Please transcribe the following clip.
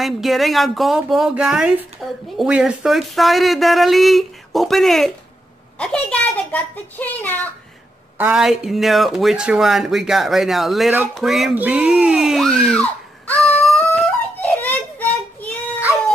I'm getting a gold ball, guys. Open. We are so excited, Natalie. Open it. Okay, guys, I got the chain out. I know which one we got right now. Little Queen Bee. Oh, she looks so cute.